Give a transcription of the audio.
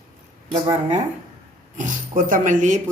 இந்த பாருங்கள், கொத்தமல்லி.